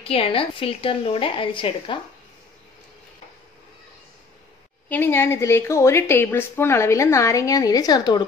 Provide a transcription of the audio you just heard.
ഫിൽറ്ററിലൂടെ അരിച്ചെടുക്കാം. ഇനി ഞാൻ ഇതിലേക്ക് 1 ടേബിൾ സ്പൂൺ അളവിൽ നാരങ്ങാ നീര് ചേർത്ത് കൊടുക്കും.